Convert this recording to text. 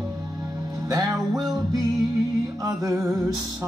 There will be other.